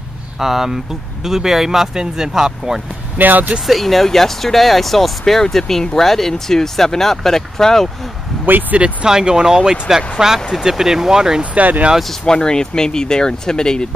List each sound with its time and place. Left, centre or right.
0.4 s speech: centre
3.2 s speech: right
3.6 s speech: centre
8.5 s speech: right
9.0 s speech: centre
11.5 s speech: right
12.3 s speech: centre